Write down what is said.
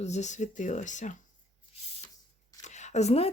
Засвітилося. Знаєте,